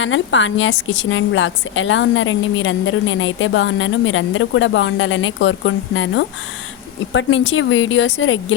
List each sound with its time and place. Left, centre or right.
0.0 s a woman's voice: left